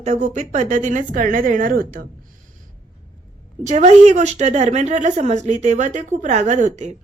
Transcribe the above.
गुपित पद्धतीनेच करण्यात येणार होतं. जेव्हा ही गोष्ट धर्मेंद्रला समजली तेव्हा ते खूप रागात होते.